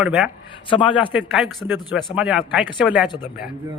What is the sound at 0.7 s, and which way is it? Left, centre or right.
Speech, left.